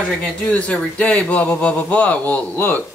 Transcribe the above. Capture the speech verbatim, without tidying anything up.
I can't do this every day, blah, blah, blah, blah, blah. Well, look.